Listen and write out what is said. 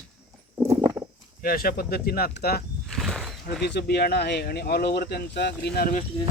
हे अशा पद्धतीनं आत्ता हळदीचं बियाणं आहे आणि ऑल ओव्हर त्यांचा green harvest green.